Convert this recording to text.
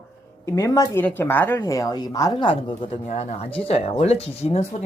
몇 마디 이렇게 말을 해요. 이 말을 하는 거거든요. 나는 안 짖어요. 원래 짖는 소리.